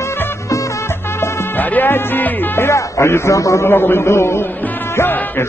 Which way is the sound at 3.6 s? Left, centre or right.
Left.